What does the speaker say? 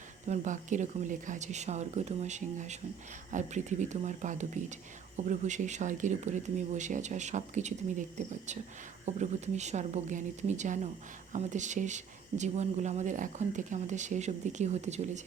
তোমার বাক্যে এরকম লেখা আছে, স্বর্গ তোমার সিংহাসন আর পৃথিবী তোমার পাদপীঠ। ও প্রভু, সেই স্বর্গের উপরে তুমি বসে আছো আর সব কিছু তুমি দেখতে পাচ্ছ। ও প্রভু, তুমি সর্বজ্ঞানী, তুমি জানো আমাদের শেষ জীবনগুলো, আমাদের এখন থেকে আমাদের শেষ অবধি কী হতে চলেছে।